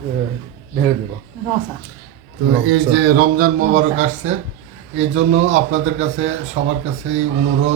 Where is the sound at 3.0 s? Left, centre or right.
Right.